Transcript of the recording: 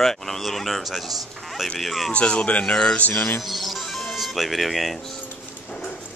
Right. When I'm a little nervous, I just play video games. Bruce has a little bit of nerves, you know what I mean? Just play video games.